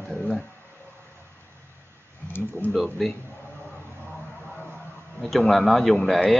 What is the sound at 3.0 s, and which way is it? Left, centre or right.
Speech, centre.